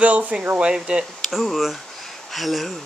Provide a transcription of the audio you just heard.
Bill finger waved it. Oh, hello.